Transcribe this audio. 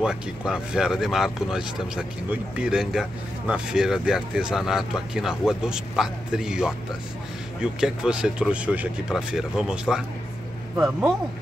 Aqui com a Vera Demarco, nós estamos aqui no Ipiranga, na feira de artesanato, aqui na Rua dos Patriotas. E o que é que você trouxe hoje aqui para a feira? Vamos mostrar? Vamos!